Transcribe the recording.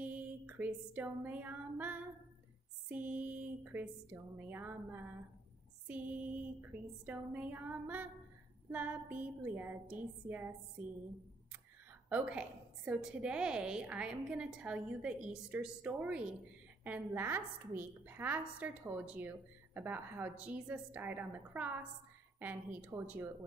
Si Cristo me ama, si Cristo me ama, si Cristo me ama, la Biblia dice así. Okay, so today I am going to tell you the Easter story. And last week, Pastor told you about how Jesus died on the cross, and he told you it